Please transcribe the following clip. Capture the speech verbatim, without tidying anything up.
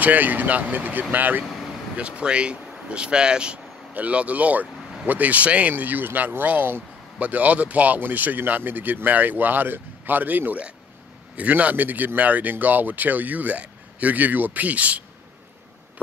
Tell you you're not meant to get married. Just pray, just fast, and love the Lord. What they saying to you is not wrong, but the other part, when they say you're not meant to get married, well, how do, how do they know that? If you're not meant to get married, then God will tell you that. He'll give you a peace.